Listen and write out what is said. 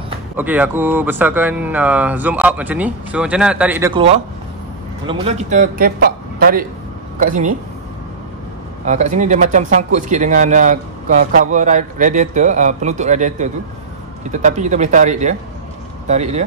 Okey, aku besarkan, zoom out macam ni. So macam mana nak tarik dia keluar? Mula-mula kita kepak tarik kat sini. Kat sini dia macam sangkut sikit dengan cover radiator, penutup radiator tu. Tapi kita boleh tarik dia. Tarik dia.